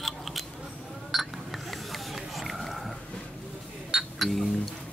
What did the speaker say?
빙.